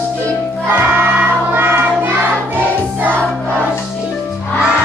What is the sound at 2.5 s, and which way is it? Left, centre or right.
Choir, right.